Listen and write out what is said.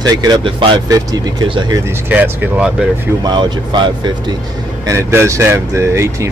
Take it up to 550 because I hear these cats get a lot better fuel mileage at 550, and it does have the 18.